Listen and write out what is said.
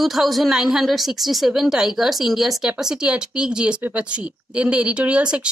2967 tigers, India's capacity at peak, GS paper 3. Then the editorial section.